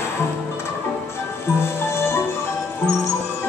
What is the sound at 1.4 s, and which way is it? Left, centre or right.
Music, left.